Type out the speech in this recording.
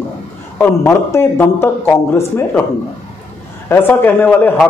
और मरते दम तक कांग्रेस में रहूंगा। ऐसा कहने वाले।